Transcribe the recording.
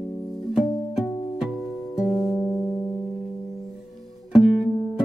(no speech)